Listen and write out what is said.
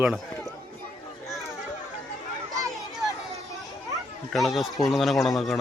കുട്ടികളൊക്കെ സ്കൂളിൽ നിന്ന് ഇങ്ങനെ കൊണ്ടുവന്നേക്കാണ്.